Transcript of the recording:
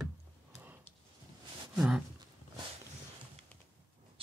All right.